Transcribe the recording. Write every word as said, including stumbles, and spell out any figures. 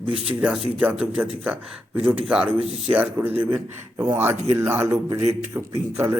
বৃশ্চিক রাশি জাতক জাতিকা, ভিডিওটিকে আরও বেশি শেয়ার করে দেবেন এবং আজকে লাল ও red pink colour.